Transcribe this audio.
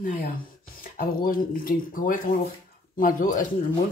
Naja, aber Rosen, den Kohl kann man auch mal so essen im Mund.